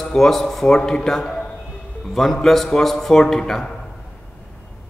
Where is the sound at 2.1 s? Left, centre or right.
Centre.